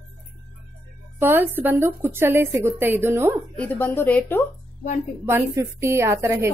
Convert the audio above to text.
Pearls ಬಂದು ಕುಚ್ಚಲೇ ಸಿಗುತ್ತೆ ಇದನ್ನು. ಇದು ಬಂದು ರೇಟು 150 ಆ ತರ.